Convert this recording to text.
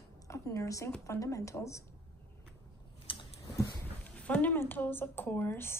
Of Nursing Fundamentals. Fundamentals, of course.